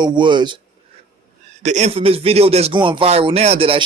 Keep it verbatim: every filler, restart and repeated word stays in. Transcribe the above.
Was the infamous video that's going viral now that I